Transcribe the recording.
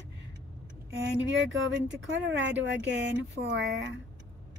And we are going to Colorado again for